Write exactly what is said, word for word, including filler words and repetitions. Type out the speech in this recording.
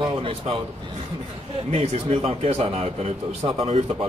Valmistautu. Niin siis miltä on kesä näyttänyt? Satanut yhtä paljon.